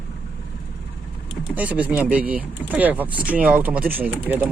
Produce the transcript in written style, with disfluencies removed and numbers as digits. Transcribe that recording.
No i sobie zmieniam biegi, tak jak w skrzyni automatycznej, to wiadomo.